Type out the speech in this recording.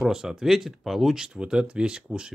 Вопрос ответит, получит вот этот весь куш.